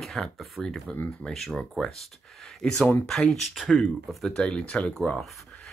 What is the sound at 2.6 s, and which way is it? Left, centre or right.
Speech, left.